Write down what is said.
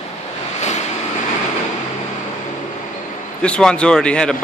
This one's already had a